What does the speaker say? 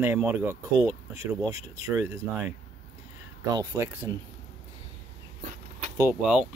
There might have got caught. I should have washed it through. There's no gold flecks, and thought, well,